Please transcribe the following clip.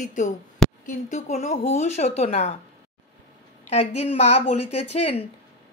দিত, কিন্তু কোনো হুঁশ হতো না। একদিন মা বলিতেছেন,